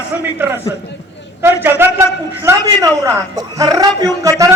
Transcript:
असं मीटर असेल तर जगातला कुठला बी नवरा हर्रा पिऊन गटारात.